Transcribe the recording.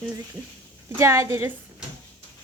İçin. Rica ederiz.